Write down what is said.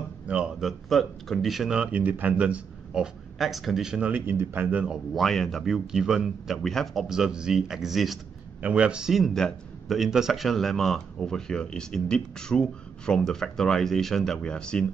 The third conditional independence of X conditionally independent of Y and W, given that we have observed Z exist. And we have seen that the intersection lemma over here is indeed true from the factorization that we have seen.